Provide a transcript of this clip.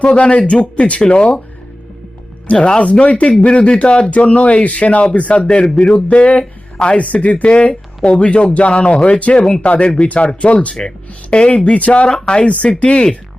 প্রদানের যুক্তি ছিল রাজনৈতিক বিরোধিতার জন্য এই সেনা অফিসারদের বিরুদ্ধে আইসিটিতে অভিযোগ জানানো হয়েছে এবং তাদের বিচার চলছে। এই বিচার আইসিটির।